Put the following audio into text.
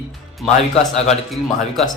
महाविकास आघाडीतील महाविकास.